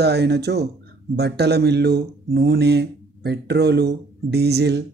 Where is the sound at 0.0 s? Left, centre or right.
Right.